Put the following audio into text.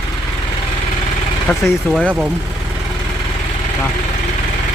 คัสซีสวยครับผม นะ